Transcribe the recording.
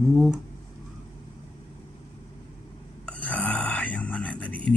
Yang mana tadi? Ini.